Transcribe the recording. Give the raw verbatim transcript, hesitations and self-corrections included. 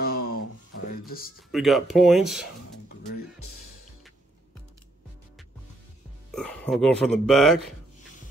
Oh, all right, just We got points. Oh, great. I'll go from the back.